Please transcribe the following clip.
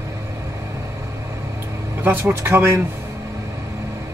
But that's what's coming.